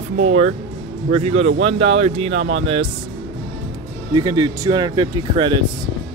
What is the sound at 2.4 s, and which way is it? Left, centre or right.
Speech, right.